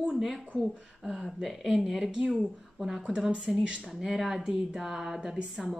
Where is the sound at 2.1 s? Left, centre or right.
Right.